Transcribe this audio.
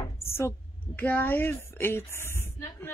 So guys, it's